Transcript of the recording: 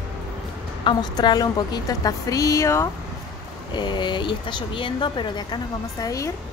A mostrarle un poquito, está frío y está lloviendo, pero de acá nos vamos a ir.